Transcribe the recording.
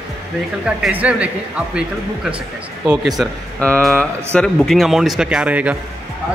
Vehicle का test drive लेके आप व्हीकल बुक कर सकते हैं sir. Okay sir. Sir, booking amount इसका क्या रहेगा?